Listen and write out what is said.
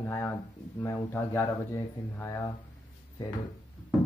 नहाया, मैं उठा 11 बजे, फिर नहाया, फिर।